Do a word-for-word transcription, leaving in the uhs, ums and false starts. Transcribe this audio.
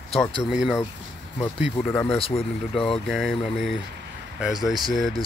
Talk to me, you know, my people that I mess with in the dog game. I mean, as they said, this.